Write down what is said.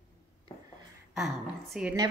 So you'd never